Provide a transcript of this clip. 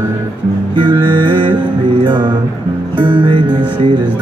You lift me up, you make me feel as